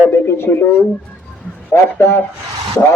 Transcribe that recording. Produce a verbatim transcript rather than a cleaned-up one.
দেখেছিল একটা।